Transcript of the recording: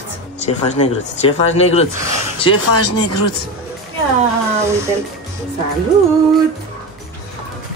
Ce faci, negruț? Ce faci, negruț? Ce faci, negruț? Ia uite-l! Salut!